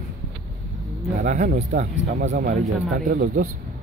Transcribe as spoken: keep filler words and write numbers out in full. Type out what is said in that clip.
Naranja no está, está más amarillo, está entre los dos.